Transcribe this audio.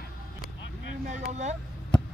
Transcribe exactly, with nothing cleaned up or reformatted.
Get in there, your left.